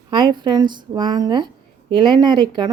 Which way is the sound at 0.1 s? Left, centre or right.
Centre.